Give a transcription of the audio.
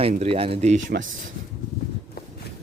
Aynıdır yani, değişmez.